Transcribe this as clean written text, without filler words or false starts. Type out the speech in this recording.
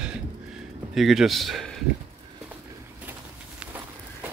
You could just